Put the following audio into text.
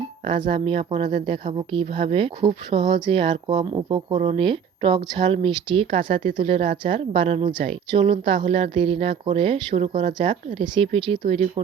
আজ আমি আপনাদের দেখাবো কিভাবে খুব সহজে আর কম উপকরণে টক ঝাল মিষ্টি কাঁচা তেঁতুলের আচার বানানো যায়। চলুন তাহলে আর দেরি না করে শুরু করা যাক। রেসিপিটি তৈরি।